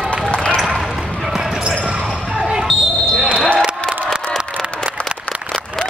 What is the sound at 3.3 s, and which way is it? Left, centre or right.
Basketball bounce, left.